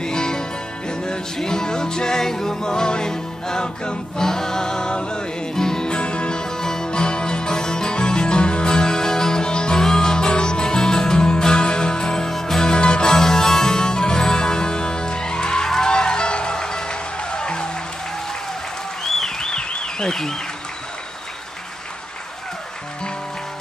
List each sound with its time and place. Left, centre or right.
0.0 s music: left
5.9 s music: left
6.9 s music: left
12.3 s music: centre
12.6 s music: left
13.1 s music: centre
13.7 s music: left
19.0 s applause: centre
19.7 s a sound: left